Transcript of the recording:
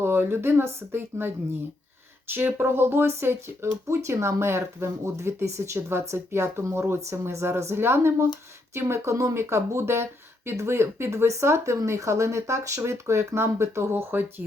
Людина сидить на дні. Чи проголосять Путіна мертвим у 2025 році, ми зараз глянемо. Втім, економіка буде підвисати в них, але не так швидко, як нам би того хотілося.